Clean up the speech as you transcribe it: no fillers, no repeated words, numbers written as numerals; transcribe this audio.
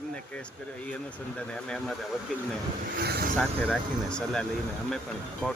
એમને કેસ કર્યો એ અનુસંધાને અમે અમારા વકીલને સાથે રાખીને સલાહ લઈને અમે પણ કોર્ટ.